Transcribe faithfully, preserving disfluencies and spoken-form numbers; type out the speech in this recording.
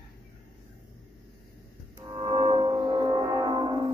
(no speech)